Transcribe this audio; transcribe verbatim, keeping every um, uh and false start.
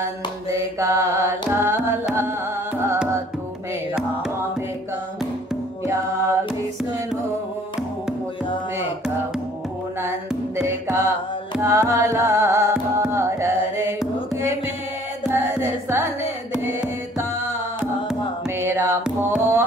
नंद का लाला। तुम्हें राम कहूँ या विष्णु, मैं कहूँ नंद का लाला। हर युग में दर्शन देता मेरा मोहन।